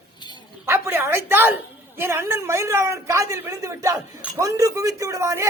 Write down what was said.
அப்படி அழைத்தால் என் அண்ணன் மயில்ராவணன் காதில் விழுந்து விட்டால் கொன்று குவித்து விடுவானே.